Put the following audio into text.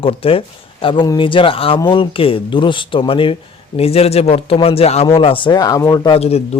করতে এবং নিজের আমলকে দুরুস্ত, মানে নিজের যে বর্তমান যে আমল আছে আমলটা যদি